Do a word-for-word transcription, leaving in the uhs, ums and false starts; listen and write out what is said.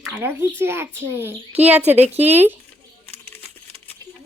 আরো কিছু আছে। কি আছে দেখি?